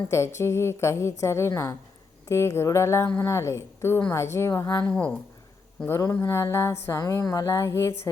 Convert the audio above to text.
त्याचेही काही चालेना. ते गरुडाला म्हणाले, तू माझे वाहन हो. गरुड म्हणाला, स्वामी, मला हेच.